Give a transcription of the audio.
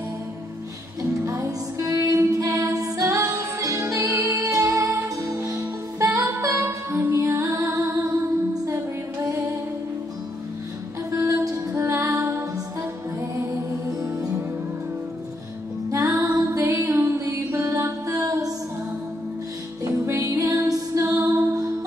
And ice cream castles in the air, and feather canyons everywhere. I've looked at clouds that way, but now they only block the sun. They rain and snow.